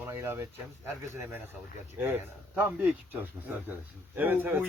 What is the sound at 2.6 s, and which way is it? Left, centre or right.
Speech, right.